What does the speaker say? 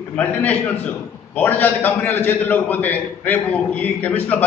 Multinationals బహుళజాతి కంపెనీల చేతుల్లోకి పోతే రేపు ఈ కెమిస్ట్ల.